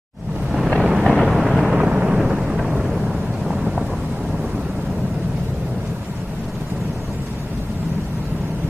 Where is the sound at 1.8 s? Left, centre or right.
Centre.